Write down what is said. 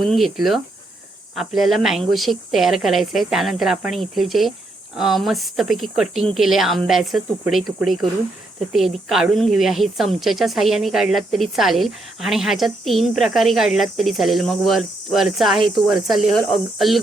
घेतलं. आपल्याला मँगो शेक तयार करायचा आहे. त्यानंतर आपण इथे जे मस्तपैकी कटिंग केलं आहे आंब्याचं तुकडे तुकडे करून, तर ते आधी काढून घेऊया. हे चमच्याच्या साह्याने काढलात तरी चालेल आणि ह्याच्यात तीन प्रकारे काढलात तरी चालेल. मग वरचा आहे तो वरचा लेअर.